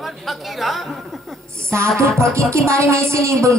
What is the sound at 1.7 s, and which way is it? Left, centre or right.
Speech, right.